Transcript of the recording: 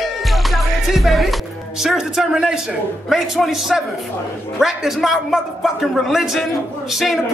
NT, baby. Serious Determination, May 27th. Rap is my motherfucking religion. She ain't a